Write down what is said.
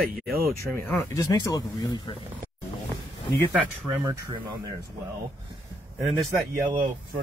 Yellow trimming, I don't know, it just makes it look really freaking cool. And you get that Tremor trim on there as well. And then there's that yellow sort